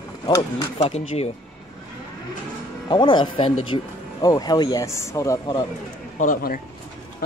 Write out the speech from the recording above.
Oh, you fucking Jew. I want to offend a Jew. Oh, hell yes. Hold up, hold up. Hold up, Hunter.